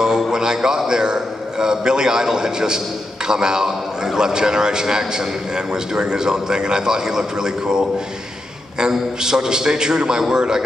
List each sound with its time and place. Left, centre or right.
0.0 s a man's voice: centre